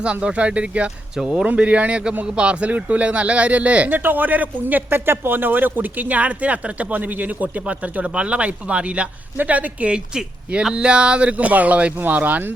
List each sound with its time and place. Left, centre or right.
0.0 s speech: right
1.1 s speech: centre
1.5 s speech: right
9.9 s speech: centre; by 12.4 s right